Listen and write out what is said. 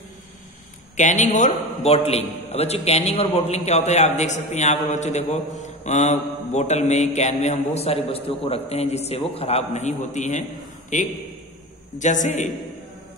Canning और bottling. अब बच्चों कैनिंग और बॉटलिंग क्या होता है आप देख सकते हैं यहाँ पर बच्चों देखो, बोतल में, कैन में हम बहुत सारी वस्तुओं को रखते हैं जिससे वो खराब नहीं होती हैं, ठीक। जैसे